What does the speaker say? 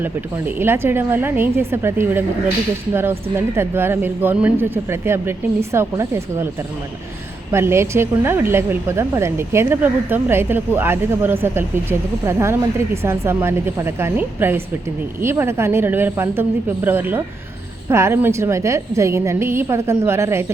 పెట్టుకోండి. ఇలా చేయడం వల్ల నేను చేసే ప్రతి వీడియో మీకు నోటిఫికేషన్ ద్వారా వస్తుందండి. తద్వారా మీరు గవర్నమెంట్ నుంచి వచ్చే ప్రతి అప్డేట్ని మిస్ అవ్వకుండా చేసుకోగలుగుతారనమాట. మరి లేట్ చేయకుండా వీడియోలోకి వెళ్ళిపోదాం పదండి. కేంద్ర ప్రభుత్వం రైతులకు ఆర్థిక భరోసా కల్పించేందుకు ప్రధానమంత్రి కిసాన్ సమ్మాన్ నిధి పథకాన్ని ప్రవేశపెట్టింది. ఈ పథకాన్ని 2019 ఫిబ్రవరిలో ప్రారంభించడం అయితే జరిగిందండి. ఈ పథకం ద్వారా రైతులు